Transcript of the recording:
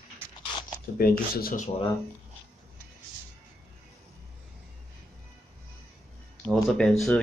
这边就是厕所了，然后这边是。